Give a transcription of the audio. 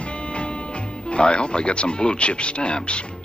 I hope I get some blue chip stamps.